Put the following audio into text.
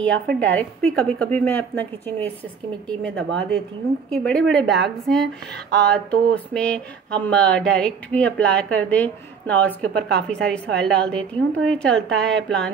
या फिर डायरेक्ट भी कभी कभी मैं अपना किचन वेस्ट इसकी मिट्टी में दबा देती हूँ, क्योंकि बड़े बड़े बैग्स हैं तो उसमें हम डायरेक्ट भी अप्लाई कर दें और उसके ऊपर काफ़ी सारी सॉइल डाल देती हूँ तो ये चलता है प्लांट।